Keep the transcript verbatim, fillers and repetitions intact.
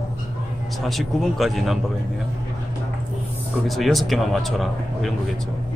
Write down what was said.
사십구 번까지 넘버가 있네요. 거기서 여섯 개만 맞춰라, 뭐 이런 거겠죠.